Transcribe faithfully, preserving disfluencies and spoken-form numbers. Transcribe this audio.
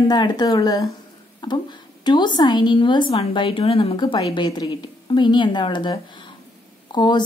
എന്താ അടുത്തതുള്ളത്? അപ്പം two sine inverse one by ടുവിന് നമുക്ക് pi by three കിട്ടി. അപ്പം ഇനി എന്താ ഉള്ളത്? കോസ്.